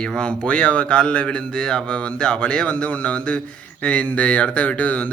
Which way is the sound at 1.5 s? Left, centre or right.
Centre.